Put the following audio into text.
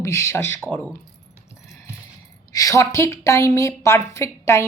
বিশ্বাস করো। সঠিক টাইমে, পারফেক্ট টাইম।